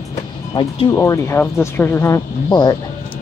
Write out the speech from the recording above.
I do already have this treasure hunt, but